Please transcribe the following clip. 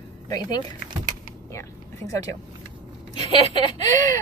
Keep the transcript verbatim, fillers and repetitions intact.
Don't you think? Yeah, I think so too.